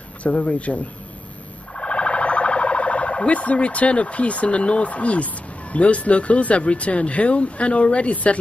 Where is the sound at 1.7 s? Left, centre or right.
Left.